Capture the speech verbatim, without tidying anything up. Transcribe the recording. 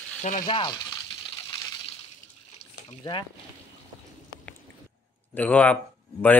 चलो जा अब। अब जा। देखो आप बड़े।